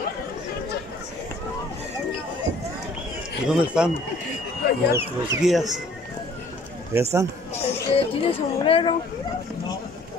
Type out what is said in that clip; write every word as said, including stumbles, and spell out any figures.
¿Y dónde están nuestros guías? ¿Ya están? El que tiene sombrero.